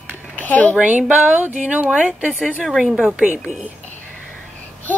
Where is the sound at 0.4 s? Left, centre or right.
Left.